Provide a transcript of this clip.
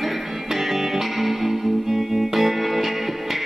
(no speech)